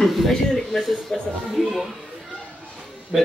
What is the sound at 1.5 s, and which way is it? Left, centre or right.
Speech, centre.